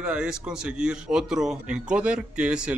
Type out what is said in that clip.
Es conseguir otro encoder, que es el